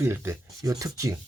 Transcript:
때 이 특징.